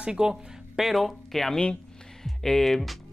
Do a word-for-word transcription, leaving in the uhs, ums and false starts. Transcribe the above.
Pero que a mí eh,